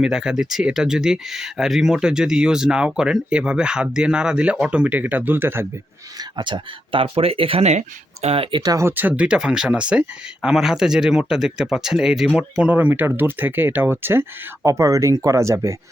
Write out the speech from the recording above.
আমি দেখা দিচ্ছি। এটা যদি রিমোটে যদি ইউজ নাও করেন, এভাবে হাত দিয়ে নাড়া দিলে অটোমেটিক এটা দুলতে থাকবে। আচ্ছা, তারপরে এখানে এটা হচ্ছে দুইটা ফাংশন আছে। আমার হাতে যে রিমোটটা দেখতে পাচ্ছেন, এই রিমোট 15 মিটার দূর থেকে এটা হচ্ছে অপারেটিং করা যাবে।